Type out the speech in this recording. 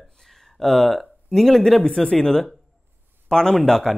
നിങ്ങൾ എന്തിനാണ് ബിസിനസ് ചെയ്യുന്നത്? പണമുണ്ടാക്കാൻ.